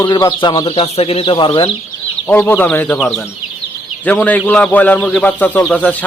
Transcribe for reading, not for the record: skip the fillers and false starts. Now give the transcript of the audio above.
মুরগির বাচ্চা আমাদের কাছ থেকে নিতে পারবেন, অল্প দামে নিতে পারবেন। যেমন এইগুলা ব্রয়লার মুরগির বাচ্চা চলতেছে।